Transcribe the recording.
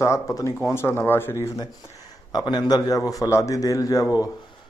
साथ पता नहीं कौन सा नवाज शरीफ ने अपने अंदर जो है वो फौलादी दिल जो है वो।